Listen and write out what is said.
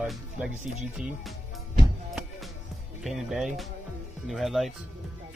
Legacy GT, painted bay, new headlights.